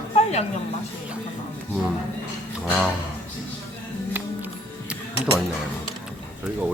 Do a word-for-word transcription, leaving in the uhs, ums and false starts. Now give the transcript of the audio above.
닭발 양념 맛이 약간 나네. 음. 아, 진짜 맛있네. 저희가.